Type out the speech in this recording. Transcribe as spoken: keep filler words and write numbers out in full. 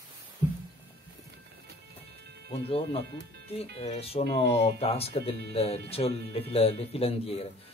Buongiorno a tutti, eh, sono Tasca del liceo Le, Fila- Le Filandiere.